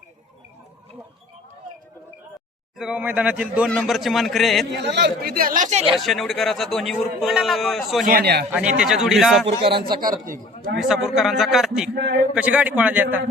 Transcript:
गाव मैदानातील 2 नंबरचे मानकरी आहेत शेनवडीकराचा दोन्ही उर्फ सोन्या आणि त्याच्या जोडीला विसापूरकरांचा कार्तिक. विसापूरकरांचा कार्तिक. कशी गाडी पळाली आता?